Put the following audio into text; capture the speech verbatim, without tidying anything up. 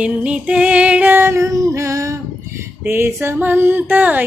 ఎన్ని తేడాలున్నా దేశమంతా.